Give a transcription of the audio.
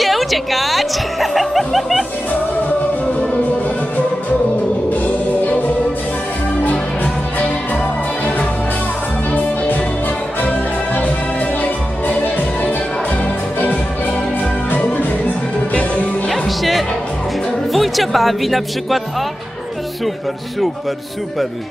Nie uciekać! Jak się wujcio bawi na przykład, o? Super, super, super.